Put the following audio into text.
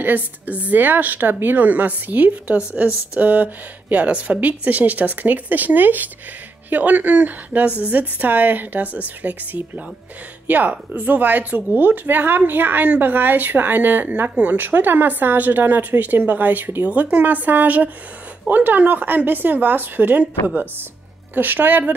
Ist sehr stabil und massiv. Das ist, ja, das verbiegt sich nicht, das knickt sich nicht. Hier unten das Sitzteil, das ist flexibler. Ja, soweit, so gut. Wir haben hier einen Bereich für eine Nacken- und Schultermassage, dann natürlich den Bereich für die Rückenmassage und dann noch ein bisschen was für den Pübbes. Gesteuert wird